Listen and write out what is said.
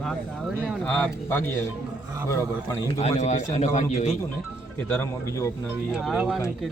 હા, ભાગી આવે, બરોબર. પણ હિન્દુમાંથી ક્રિશ્ચન થવાનું કીધું હતું ને કે ધર્મ બીજો અપનાવી આપણે, એવું કાંઈ?